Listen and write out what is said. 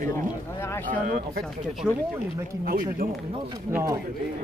On a racheté un autre, c'est un 4 chevaux, les mecs ils nous non. Non.